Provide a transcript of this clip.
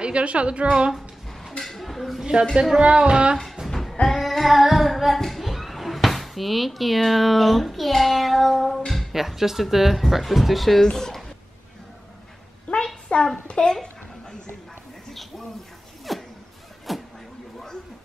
You got to shut the drawer. Shut the drawer. Thank you. Thank you. Yeah, just did the breakfast dishes. Make something.